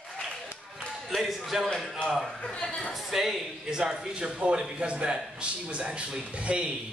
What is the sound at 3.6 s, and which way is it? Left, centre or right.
A man's voice, centre.